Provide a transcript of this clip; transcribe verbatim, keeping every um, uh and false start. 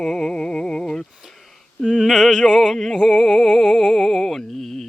내 영혼이.